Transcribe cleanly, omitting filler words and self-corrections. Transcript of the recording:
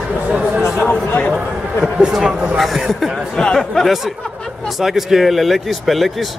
Γεια σας. Σάκης και Λελέκης, Πελέκης.